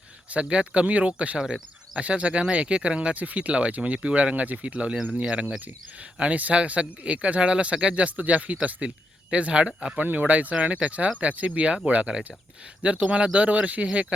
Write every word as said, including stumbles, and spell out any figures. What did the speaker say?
सगळ्यात कमी रोग कशावर आहेत, अशा सगळ्यांना एक एक रंगाची फीत लावायची. म्हणजे पिवळ्या रंगाची फीत लावली, नंतर निळ्या रंगाची, आणि सा सग एका झाडाला सगळ्यात जास्त ज्या फीत असतील ते झाड आपण निवडायचं आणि त्याच्या त्याचे बिया गोळा करायच्या. जर तुम्हाला दरवर्षी हे.